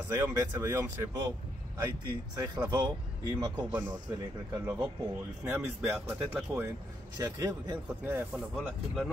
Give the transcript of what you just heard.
אז היום בעצם היום שבו הייתי צריך לבוא עם הקורבנות ולבוא פה לפני המזבח, לתת לכהן שיקריב, כן, חותני היה יכול לבוא להקריב לנו.